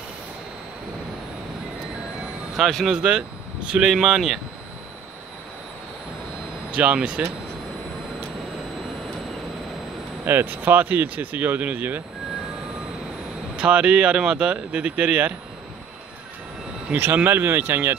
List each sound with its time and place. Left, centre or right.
2.5 s speech: centre
3.0 s speech: centre
6.8 s speech: centre
10.2 s speech: right
13.6 s speech: centre
16.9 s speech: right